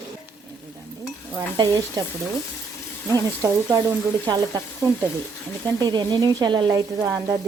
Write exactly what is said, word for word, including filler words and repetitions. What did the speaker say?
చూడండి, వంట చేసేటప్పుడు నేను స్టవ్ కాడ ఉండుడు చాలా తక్కువ ఉంటుంది. ఎందుకంటే ఇది ఎన్ని నిమిషాలలో అవుతుందో అందాజ.